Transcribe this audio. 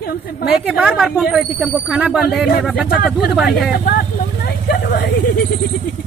मैं के बार बार फोन कर रही थी कि हमको खाना बंद है, मेरा बच्चा का दूध बंद है। बात लोग नहीं करवाई।